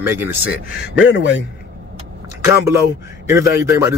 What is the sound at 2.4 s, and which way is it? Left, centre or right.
Speech, centre.